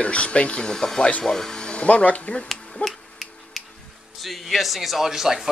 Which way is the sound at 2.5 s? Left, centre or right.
Centre.